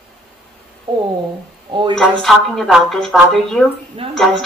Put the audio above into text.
Oh, Does talking about this bother you? No. Does